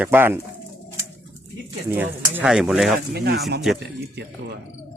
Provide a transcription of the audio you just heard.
จากบ้าน เนี่ยใช่หมดเลยครับ27 27 ตัว